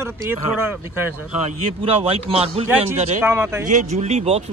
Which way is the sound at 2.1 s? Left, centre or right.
Centre.